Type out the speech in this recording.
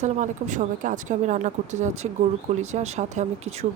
আসসালামু আলাইকুম সবাইকে। আজকে আমি রান্না করতে যাচ্ছি গরুর কলিজা, আর সাথে আমি কিছু